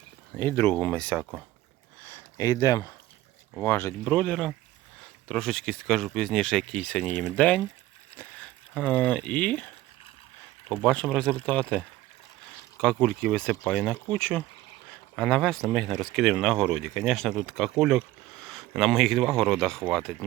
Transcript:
І другу мисяку. І йдемо важить бройлера. Трошечки скажу пізніше, який сьогодні їм день. І побачимо результати. Какульки висипаю на кучу, а на весну ми їх розкидаємо на городі. Звісно, тут какульок на моїх два города хватить.